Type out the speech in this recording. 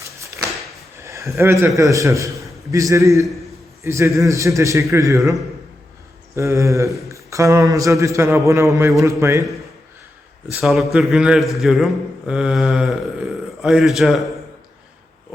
Evet arkadaşlar, bizleri izlediğiniz için teşekkür ediyorum. Kanalımıza lütfen abone olmayı unutmayın. Sağlıklı günler diliyorum. Ayrıca.